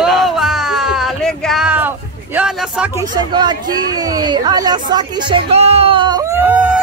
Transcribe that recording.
Boa! Legal! E olha só quem chegou aqui! Olha só quem chegou!